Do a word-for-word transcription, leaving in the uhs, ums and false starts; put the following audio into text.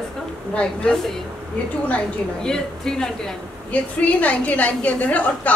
इसका। Right. Dress है ये। ये to ninety nine. ये three ninety nine. ये three ninety nine के अंदर है और।